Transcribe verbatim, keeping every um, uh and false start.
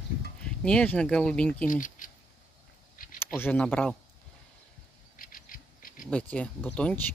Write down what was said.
Нежно-голубенькими. Уже набрал эти бутончики.